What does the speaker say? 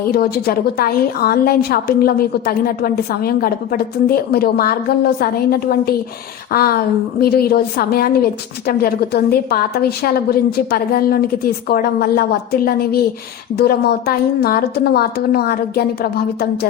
ఈరోజు జరుగుతాయి. ఆన్లైన్ షాపింగ్లో మీకు తగినటువంటి సమయం గడపబడుతుంది. మీరు మార్గంలో సరైనటువంటి మీరు ఈరోజు సమయాన్ని వెచ్చించడం జరుగుతుంది. పాత విషయాల గురించి పరిగణలోనికి తీసుకోవడం వల్ల ఒత్తిళ్ళు అనేవి దూరం అవుతాయి. మారుతున్న వాతావరణం ఆరోగ్యాన్ని ప్రభావితం